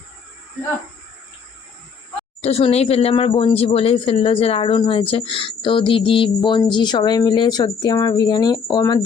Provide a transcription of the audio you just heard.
তো শুনেই ফেললে, আমার বোনঝি বলেই ফেললো যে দারুণ হয়েছে। তো দিদি, বোনঝি সবাই মিলে সত্যি আমার বিরিয়ানি ও আমার।